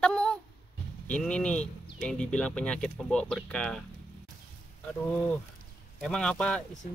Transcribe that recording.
Ketemu. Ini nih yang dibilang penyakit pembawa berkah. Aduh, emang apa isinya?